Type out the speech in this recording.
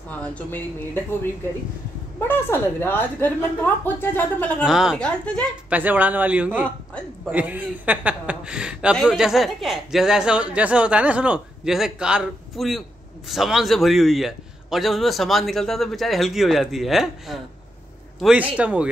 हाँ, जो मेरी मेड है वो भी कह रही बड़ा सा लग रहा है आज घर में, कहाँ पोछा ज्यादा मैं लगाना पड़ेगा आज तुझे। पैसे बढ़ाने वाली होंगी। हाँ, बढ़ाऊंगी। हाँ। अब तो जैसे ऐसा जैसे होता है ना, सुनो, जैसे कार पूरी सामान से भरी हुई है और जब उसमें सामान निकलता है तो बेचारी हल्की हो जाती है। हाँ। वही सिस्टम हो गया।